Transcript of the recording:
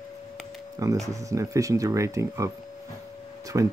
And this is an efficiency rating of 20.